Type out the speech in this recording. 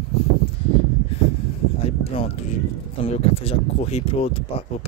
Aí pronto, tomei o café, já corri pro outro.